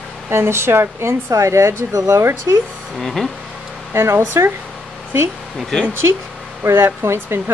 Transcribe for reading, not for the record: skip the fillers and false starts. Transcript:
And the sharp inside edge of the lower teeth. And ulcer. See? Okay. In the cheek, where that point's been